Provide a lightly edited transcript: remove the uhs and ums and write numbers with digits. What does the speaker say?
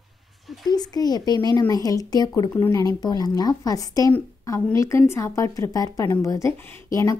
குட்டீஸ்க்கு எப்பயுமே நம்ம ஹெல்த்தியாக கொடுக்கணும்னு நினைப்போம் இல்லைங்களா? ஃபஸ்ட் டைம் அவங்களுக்குன்னு சாப்பாடு ப்ரிப்பேர் பண்ணும்போது எனக்கு.